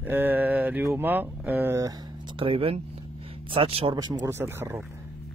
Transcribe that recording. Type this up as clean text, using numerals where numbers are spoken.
اليوم تقريبا 9 شهور باش مغروس هذا الخروب.